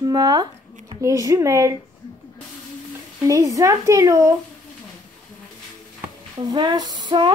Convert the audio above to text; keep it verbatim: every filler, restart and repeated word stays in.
Les jumelles. Les Intellos. Vincent.